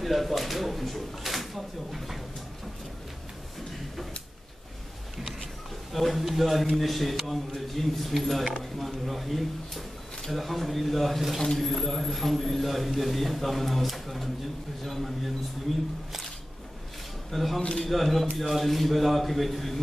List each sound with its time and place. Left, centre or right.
0.0 s speech: centre
5.9 s a man's voice: centre
17.3 s speech: centre
17.6 s speech: left
17.8 s a man's voice: centre